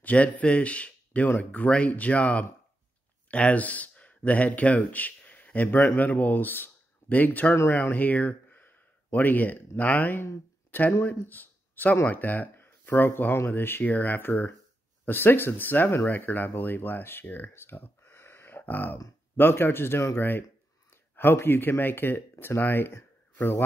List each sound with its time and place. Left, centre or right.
0.0 s a man's voice: left
7.5 s speech: left
7.9 s speech: left
17.5 s a sound: left
19.3 s a man's voice: left